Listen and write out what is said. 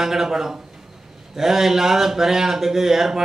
சங்கடப்படும். தேவையில்லாத பிரயாணத்துக்கு ஏற்பாடு.